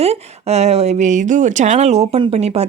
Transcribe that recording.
இது channel open பண்ணி.